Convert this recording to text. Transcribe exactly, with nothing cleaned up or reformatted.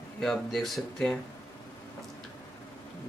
ये आप देख सकते हैं।